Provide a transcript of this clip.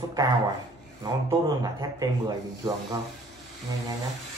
Suất cao rồi, nó còn tốt hơn cả thép T10 bình thường cơ anh em nhé.